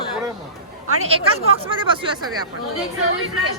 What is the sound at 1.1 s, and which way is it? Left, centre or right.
Speech, centre.